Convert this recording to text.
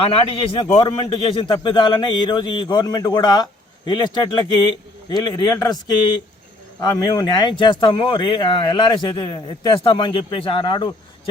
ఆనాటి చేసిన గవర్నమెంట్ చేసిన తప్పిదాలనే ఈరోజు ఈ గవర్నమెంట్ కూడా రియల్ ఎస్టేట్లకి, రియల్టర్స్కి మేము న్యాయం చేస్తాము, ఎల్ఆర్ఎస్ ఎత్తేస్తామని చెప్పేసి ఆనాడు.